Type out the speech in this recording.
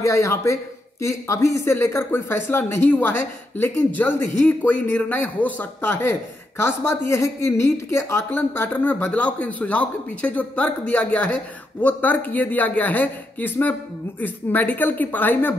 गया यहाँ पे कि अभी इसे लेकर कोई फैसला नहीं हुआ है, लेकिन जल्द ही कोई निर्णय हो सकता है। खास बात यह है कि नीट के आकलन पैटर्न में बदलाव के इन सुझाव के पीछे जो तर्क दिया गया है वो तर्क ये दिया गया है कि इसमें इस मेडिकल की पढ़ाई में।